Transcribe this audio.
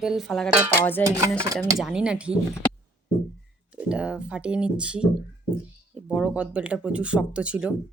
ফালাকাটায় পাওয়া যায় কিনা সেটা আমি জানি না ঠিক। তো এটা ফাটিয়ে নিচ্ছি। বড় কদবেলটা প্রচুর শক্ত ছিল।